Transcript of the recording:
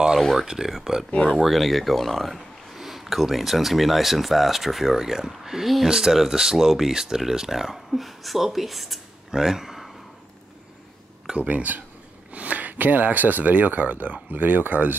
Lot of work to do, but we're going to get going on it. Cool beans. And it's going to be nice and fast for Fior again. Yeah. Instead of the slow beast that it is now. Slow beast. Right? Cool beans. Can't access the video card, though. The video card is